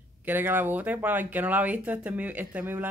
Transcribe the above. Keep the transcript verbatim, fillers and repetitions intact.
Quiere que la bote para el que no la ha visto. Este es mi, este es mi.